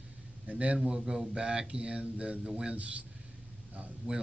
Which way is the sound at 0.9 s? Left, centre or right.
Centre.